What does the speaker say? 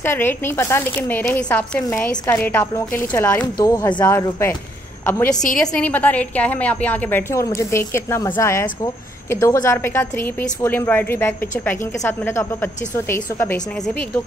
इसका रेट नहीं पता, लेकिन मेरे हिसाब से मैं इसका रेट आप लोगों के लिए चला रही हूँ 2000 रुपये। अब मुझे सीरियसली नहीं पता रेट क्या है, मैं यहाँ पे आके बैठी हूँ और मुझे देख के इतना मज़ा आया इसको कि 2000 रुपये का 3 piece full embroidery bag picture packing के साथ मिला, तो आप लोग 2500-2300 का बेचने से भी एक दो।